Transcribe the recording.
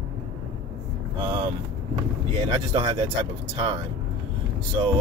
Yeah, and I just don't have that type of time. So